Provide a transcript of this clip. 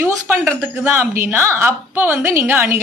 Use பண்றதுக்கு தான் அப்படின்னா அப்போ வந்து நீங்க அணிகள்.